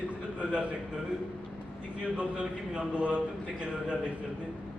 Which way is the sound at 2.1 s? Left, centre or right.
Right.